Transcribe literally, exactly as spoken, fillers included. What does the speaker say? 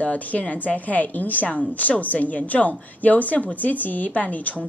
的天然灾害影响受损严重，由县府积极办理重。